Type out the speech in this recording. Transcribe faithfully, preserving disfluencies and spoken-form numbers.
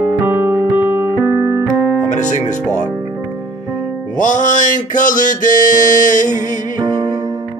I'm gonna sing this part. Wine colored day.